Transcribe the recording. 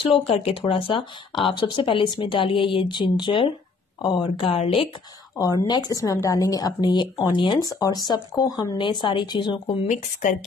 Slow करके थोड़ा सा आप सबसे पहले इसमें डालिए ये जिंजर और गार्लिक, और नेक्स्ट इसमें हम डालेंगे अपने ये ऑनियंस, और सबको हमने सारी चीज़ों को मिक्स करके।